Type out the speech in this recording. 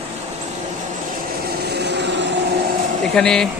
এখানে।